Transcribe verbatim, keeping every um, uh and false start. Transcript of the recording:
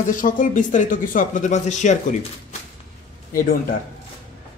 সকল বিস্তারিত কিছু আপনাদের মাঝে শেয়ার করি এই ড্রোনটার।